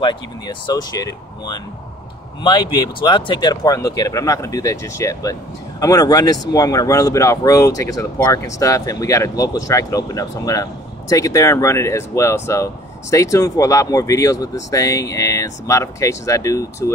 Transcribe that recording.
Like even the associated one might be able to. I'll take that apart and look at it, but I'm not going to do that just yet. But I'm going to run this some more. I'm going to run a little bit off-road, take it to the park and stuff, and we got a local track that opened up, so I'm going to take it there and run it as well. So stay tuned for a lot more videos with this thing and some modifications I do to